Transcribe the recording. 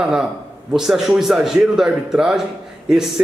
Você achou o exagero da arbitragem, excesso